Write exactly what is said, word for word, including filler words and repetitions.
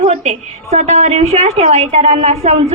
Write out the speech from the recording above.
होते. स्वतःवर विश्वास ठेवा, इतरांना समजून.